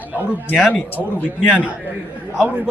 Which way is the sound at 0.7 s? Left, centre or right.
Left.